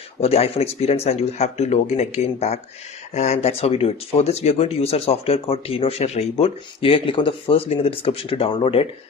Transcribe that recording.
or the iPhone experience, and you'll have to log in again back, and that's how we do it. For this, we are going to use our software called Tenorshare ReiBoot. You can click on the first link in the description to download it.